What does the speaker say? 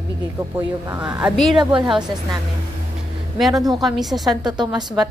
Bigay ko po yung mga available houses namin. Meron ho kami sa Santo Tomas,